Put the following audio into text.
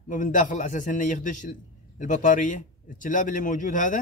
مو من داخل على أساس انه يخدش البطارية. الشلاب اللي موجود هذا.